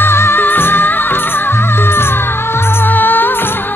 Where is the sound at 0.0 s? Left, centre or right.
Left.